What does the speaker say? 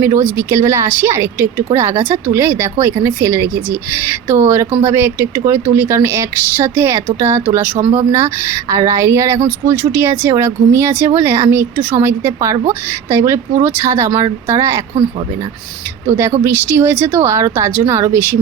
আমি রোজ বিকেলবেলা আসি আর একটু একটু করে আগাছা তুলে দেখো এখানে ফেলে রেখেছি। তো এরকমভাবে একটু একটু করে তুলি, কারণ একসাথে এতটা তোলা সম্ভব না। আর রায়রিয়ার এখন স্কুল ছুটি আছে, ওরা ঘুমিয়ে আছে বলে আমি একটু সময় দিতে পারবো, তাই বলে পুরো ছাদ আমার দ্বারা এখন হবে না। তো দেখো বৃষ্টি হয়েছে তো, আর তার জন্য আরও বেশি।